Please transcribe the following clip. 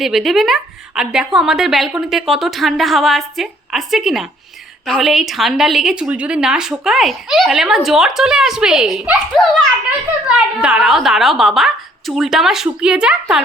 দেবে দেবে না? আর দেখো আমাদের ব্যালকনিতে কত ঠান্ডা হাওয়া আসছে, আসছে কি না? তাহলে এই ঠান্ডা লেগে চুল যদি না শোকায় তাহলে আমার জ্বর চলে আসবে। দাঁড়াও দাঁড়াও বাবা, চুলটা আমার শুকিয়ে যাক।